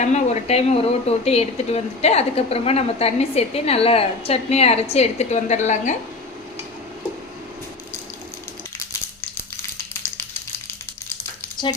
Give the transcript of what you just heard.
நம்ம ஒரு டைம் ஒரு ஓட்டு ஓட்டி எடுத்துகிட்டு வந்துட்டு அதுக்கப்புறமா நம்ம தண்ணி சேர்த்து நல்லா சட்னியை அரைச்சி எடுத்துகிட்டு வந்துடலாங்க.